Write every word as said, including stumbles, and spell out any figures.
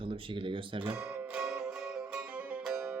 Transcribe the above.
Bir şekilde göstereceğim.